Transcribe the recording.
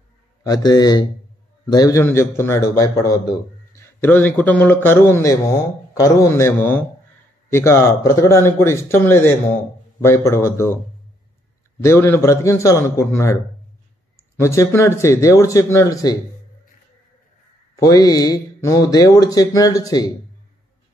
అయితే దైవజనుడు చెప్తున్నాడు, భయపడవద్దు. ఈరోజు నీ కుటుంబంలో కరువు ఉందేమో, ఇక బ్రతకడానికి కూడా ఇష్టం లేదేమో, భయపడవద్దు. దేవుడు నిన్ను బ్రతికించాలనుకుంటున్నాడు. నువ్వు చెప్పినట్టు చెయ్యి, దేవుడు చెప్పినట్లు చెయ్యి. పోయి నువ్వు దేవుడు చెప్పినట్టు చెయ్యి.